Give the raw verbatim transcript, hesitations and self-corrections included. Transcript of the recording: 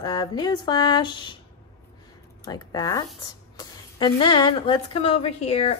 Of Newsflash, like that. And then let's come over here.